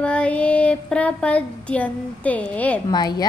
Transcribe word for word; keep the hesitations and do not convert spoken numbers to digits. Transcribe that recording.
ये प्रपद्यन्ते। मय।